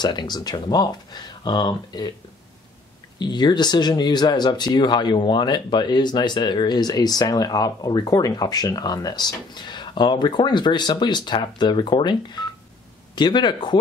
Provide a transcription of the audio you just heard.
Settings and turn them off. Your decision to use that is up to you how you want it, but it is nice that there is a silent recording option on this. Recording is very simple. You just tap the recording, give it a quick